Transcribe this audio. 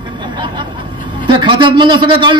त्या खात्यात म्हणलं सगळं काढलं.